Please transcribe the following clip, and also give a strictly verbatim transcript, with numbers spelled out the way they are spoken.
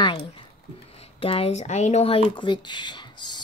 Guys, I know how you glitch.